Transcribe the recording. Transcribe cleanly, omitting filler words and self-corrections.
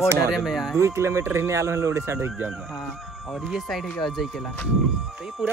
Border में आए। 2 kilometre ही आलो उड़ीसा ढुक जाऊं। हाँ, और ये साइड है अजय केला। तो ये पूरा।